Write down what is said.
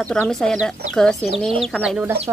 Silaturahmi saya ke sini karena ini udah sore.